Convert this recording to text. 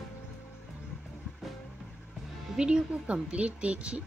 Video को complete देखिए।